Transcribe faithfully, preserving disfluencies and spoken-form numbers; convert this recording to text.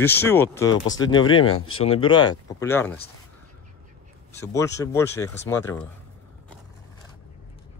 Виши вот в последнее время все набирают популярность. Все больше и больше я их осматриваю.